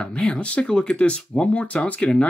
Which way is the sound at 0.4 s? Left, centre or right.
Centre.